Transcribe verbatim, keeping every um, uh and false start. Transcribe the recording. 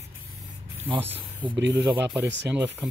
Nossa, o brilho já vai aparecendo, vai ficando.